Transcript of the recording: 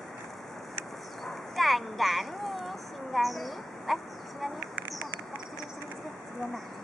干干的，心肝你，来，心肝你，来，这边，这边，这边，这边拿。